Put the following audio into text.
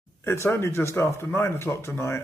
It's only just after 9 o'clock tonight.